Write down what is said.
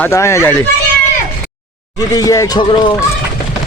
આ તો અહીંયા જ જીતી ગયા એક છોકરો.